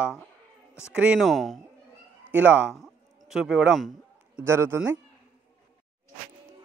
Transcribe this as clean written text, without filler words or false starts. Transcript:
Screen ఇలా చూపివ్వడం జరుగుతుంది.